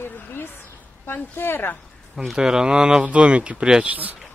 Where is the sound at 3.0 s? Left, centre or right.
Right.